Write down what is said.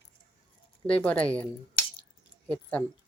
เลยบ่ได้เฮ็ดซ้ำ